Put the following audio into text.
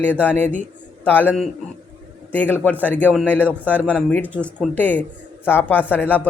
లేదా అనేది, తాళం తీగలు కూడా సరిగ్గా ఉన్నాయా లేదా ఒకసారి మనం మీటి చూసుకుంటే సాపాసాలు ఎలా.